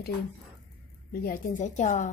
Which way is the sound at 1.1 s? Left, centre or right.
Left.